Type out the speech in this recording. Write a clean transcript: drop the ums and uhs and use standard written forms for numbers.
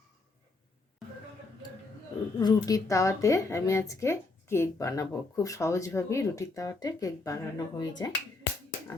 রুটির তাওয়াতে আমি আজকে কেক বানাবো। খুব সহজভাবেই রুটির তাওয়াতে কেক বানানো হয়ে যায়।